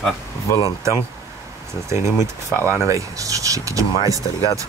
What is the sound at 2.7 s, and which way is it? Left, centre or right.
Speech, right.